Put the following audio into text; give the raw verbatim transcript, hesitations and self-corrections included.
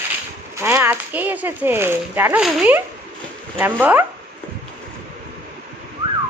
হ্যাঁ, আজকেই এসেছে, জানো তুমি র্যাম্বো?